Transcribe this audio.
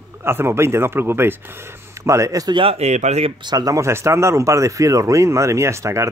Hacemos 20, no os preocupéis. Vale, esto ya parece que saltamos a estándar. Un par de Field of Ruin. Madre mía, esta carta.